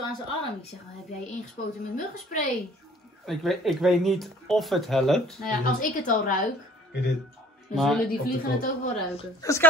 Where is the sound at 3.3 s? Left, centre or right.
Centre.